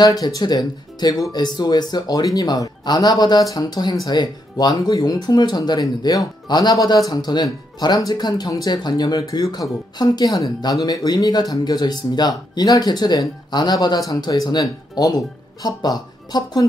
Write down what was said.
이날 개최된 대구 SOS 어린이마을 아나바다 장터 행사에 완구 용품을 전달했는데요. 아나바다 장터는 바람직한 경제관념을 교육하고 함께하는 나눔의 의미가 담겨져 있습니다. 이날 개최된 아나바다 장터에서는 어묵, 핫바, 팝콘.